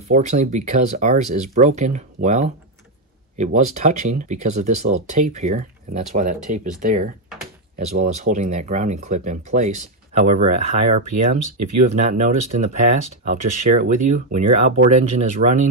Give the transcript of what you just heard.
Fortunately, because ours is broken, well, it was touching because of this little tape here, and that's why that tape is there, as well as holding that grounding clip in place. However, at high RPMs, if you have not noticed in the past, I'll just share it with you. When your outboard engine is running,